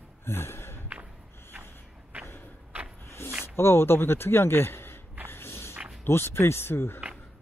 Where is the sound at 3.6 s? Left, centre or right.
Left.